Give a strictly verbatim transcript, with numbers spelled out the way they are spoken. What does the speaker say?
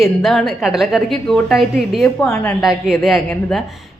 എന്താണ് കടലക്കറിക്ക് കൂട്ടായിട്ട് ഇടിയപ്പമാണ് ഉണ്ടാക്കിയത്. അങ്ങനെ ഇതാ.